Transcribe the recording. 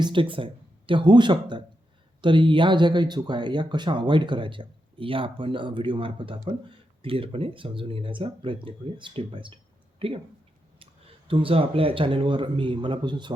Mistakes आहे त्या होऊ शकतात. तर या ज्या काही चुका आहे या कशा अवॉइड करायच्या, या आपण व्हिडिओमार्फत आपण क्लिअरपणे समजून घेण्याचा प्रयत्न करूया step by step. ठीक आहे. तुमचं आपल्या चॅनलवर मी मनापासून स्वागत.